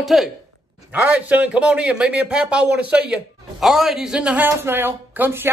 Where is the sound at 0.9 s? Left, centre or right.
Right.